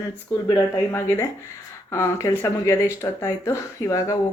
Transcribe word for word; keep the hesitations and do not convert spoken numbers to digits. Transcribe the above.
School ಬಿಡೋ time ಆಗಿದೆ. ಕೆಲಸ ಮುಗಿಯೋದೇ ಇಷ್ಟೊತ್ತಾಯಿತು. ಇವಾಗ.